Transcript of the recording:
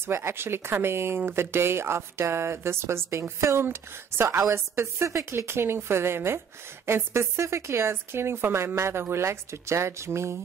Were actually coming the day after this was being filmed, so I was specifically cleaning for them, eh? And specifically I was cleaning for my mother, who likes to judge me.